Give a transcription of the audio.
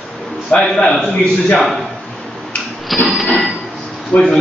来，这边有注意事项。为什么？